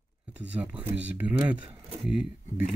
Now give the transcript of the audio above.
Этот запах весь забирает и.